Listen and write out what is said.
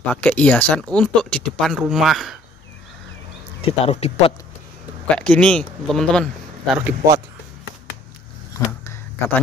Pakai hiasan untuk di depan rumah. Ditaruh di pot kayak gini teman-teman, taruh di pot. Nah, katanya.